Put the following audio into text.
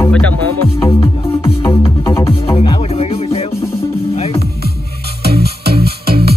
Ở trong hả không? Gãi qua cho mày siêu. Đấy.